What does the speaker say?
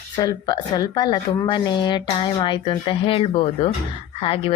ಸ್ವಲ್ಪ ಸ್ವಲ್ಪ ಅಲ್ಲ, ತುಂಬಾ ಟೈಮ್ ಆಯಿತು ಅಂತ ಹೇಳ್ಬೋದು. ಹಾಗೆ.